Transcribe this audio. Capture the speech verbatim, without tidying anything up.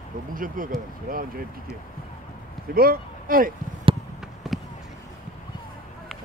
On bouge un peu quand même, parce que là on dirait piqué. C'est bon? Allez.